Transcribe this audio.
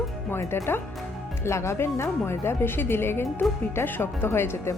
ময়দাটা লাগাবেন না, ময়দা বেশি দিলে কিন্তু পিঠা শক্ত হয়ে যেতে।